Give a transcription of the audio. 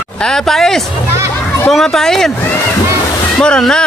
Pak Is, mau ngapain? Mau renang?